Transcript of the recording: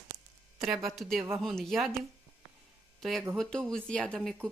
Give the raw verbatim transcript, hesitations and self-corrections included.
Треба туди вагон ядів, то як готову з ядами.